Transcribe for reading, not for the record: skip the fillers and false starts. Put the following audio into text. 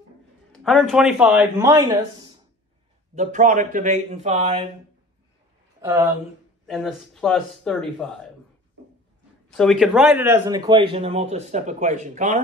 125 minus the product of 8 and 5, and this plus 35. So we could write it as an equation, a multi-step equation. Connor?